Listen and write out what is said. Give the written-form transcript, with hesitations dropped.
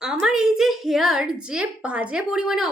আমার এই যে হেয়ার যে বাজে পরিমাণে।